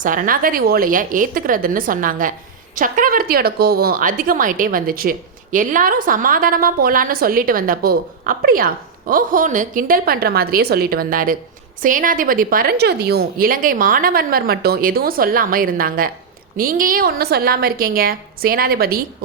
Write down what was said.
சரணாகதி ஓலையை ஏத்துக்கிறதுன்னு சொன்னாங்க. சக்கரவர்த்தியோட கோவம் அதிகமாயிட்டே வந்துச்சு. எல்லாரும் சமாதானமா போலான்னு சொல்லிட்டு வந்தப்போ அப்படியா ஓஹோன்னு கிண்டல் பண்ற மாதிரியே சொல்லிட்டு வந்தாரு. சேனாதிபதி பரஞ்சோதியும் இலங்கை மானவன்மர் மட்டும் எதுவும் சொல்லாம இருந்தாங்க. நீங்க ஏன் ஒன்றும் சொல்லாம இருக்கீங்க சேனாதிபதி?